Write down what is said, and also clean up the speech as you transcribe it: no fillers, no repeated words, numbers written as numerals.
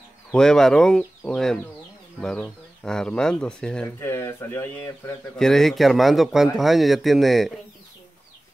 ¿Fue varón o hembra? Varón. Ah, Armando, sí es él. El que salió allí enfrente. Quiere decir que Armando, ¿cuántos años ya tiene? 35.